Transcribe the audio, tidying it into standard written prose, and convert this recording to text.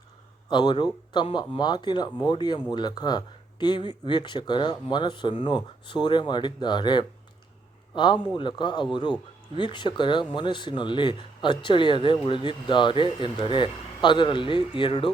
ಅವರು ತಮ್ಮ ಮಾತಿನ ಮೋಡಿಯ ಮೂಲಕ ಟಿವಿ ವೀಕ್ಷಕರ ಮನಸ್ಸನ್ನು ಸೂರೆ ಮಾಡಿದ್ದಾರೆ. ಆ ಮೂಲಕ ಅವರು ವೀಕ್ಷಕರ ಮನಸ್ಸಿನಲ್ಲಿ ಅಚ್ಚಳಿಯದೆ ಉಳಿದಿದ್ದಾರೆ ಎಂದರೆ ಅದರಲ್ಲಿ ಎರಡು.